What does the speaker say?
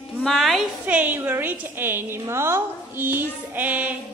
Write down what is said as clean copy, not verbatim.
My favorite animal is a.